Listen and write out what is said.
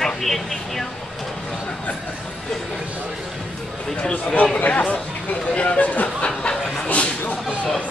They closed it out.